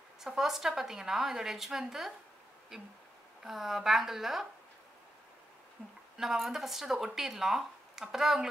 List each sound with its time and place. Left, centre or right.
0.2 s speech: centre
5.8 s speech: centre
6.1 s speech: centre